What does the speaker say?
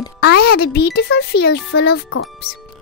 I had a beautiful field full of crops.